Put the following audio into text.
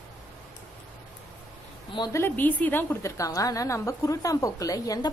முதல்ல பிசி தான் கொடுத்துருக்காங்க. ஆனா நம்ம குருட்டாம்போக்குல எந்த